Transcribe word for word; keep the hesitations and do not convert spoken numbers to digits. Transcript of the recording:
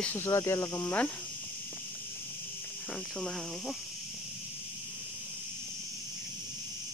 الشجرة ديال الرمان، هانتوما ها هو.